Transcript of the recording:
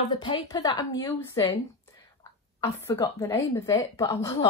Now the paper that I'm using, I forgot the name of it, but I will